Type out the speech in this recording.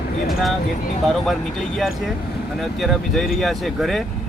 ગીરના ગેટની બારોબાર નીકળી ગયા છે અને અત્યારે અમે જઈ રહ્યા છે ઘરે.